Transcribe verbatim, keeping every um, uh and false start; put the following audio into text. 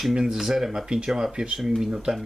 Między zerem a pięcioma pierwszymi minutami.